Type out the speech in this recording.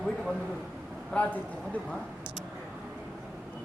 வீட்டுக்கு வந்துடு. பிரார்த்தித்தேன் வந்துடுமா.